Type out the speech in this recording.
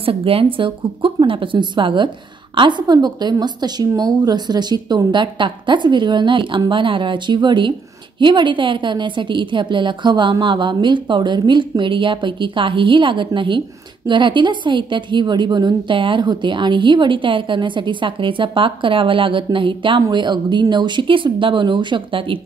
सगळ्यांचं खूप खूप मनापासून स्वागत. आज आपण बघतोय मस्त अशी मऊ रसरशीत तोंडात टाकताच विरघळणारी आंबा नारळाची वडी. ही वडी तयार करण्यासाठी इथे आपल्याला खवा, मावा, milk powder, milk made यापैकी काहीही लागत नाही. घरातीलच साहित्यात ही वडी बनवून तयार होते आणि ही वडी तयार करण्यासाठी साखरेचा पाक करावा लागत नाही, त्यामुळे अगदी नवशिके सुद्धा बनवू शकतात.